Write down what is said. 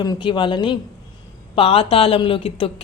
వాళ్ళని పాతాళంలోకి తొక్కి.